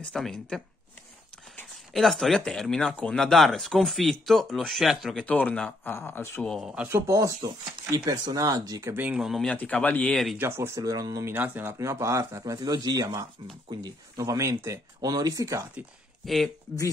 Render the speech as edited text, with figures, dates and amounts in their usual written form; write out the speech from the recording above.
Onestamente. E la storia termina con Nadar sconfitto, lo scettro che torna al suo posto, i personaggi che vengono nominati cavalieri, già forse lo erano nominati nella prima parte, nella prima trilogia, ma quindi nuovamente onorificati, e vi